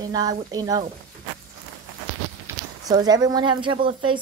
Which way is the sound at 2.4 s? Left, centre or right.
Centre.